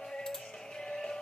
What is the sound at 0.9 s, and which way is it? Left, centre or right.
Music, centre.